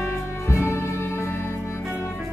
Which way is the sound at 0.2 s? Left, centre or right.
Left.